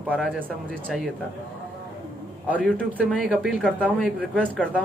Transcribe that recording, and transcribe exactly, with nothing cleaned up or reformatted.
पा रहा है जैसा मुझे चाहिए था। और यूट्यूब से मैं एक अपील करता हूँ, एक रिक्वेस्ट करता हूँ।